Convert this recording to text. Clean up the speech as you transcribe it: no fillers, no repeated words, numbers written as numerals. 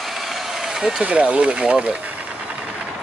It took it out a little bit more, but.